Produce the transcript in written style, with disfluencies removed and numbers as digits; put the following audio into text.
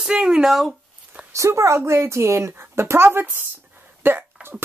Thing we know, Super Ugly 18, the Profits,